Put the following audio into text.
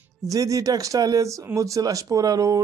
Zaidi textiles, Muchil Ashpora road.